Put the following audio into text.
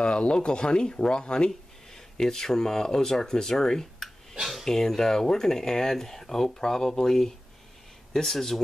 Local honey, raw honey. It's from Ozark, Missouri. And we're going to add, oh, probably, this is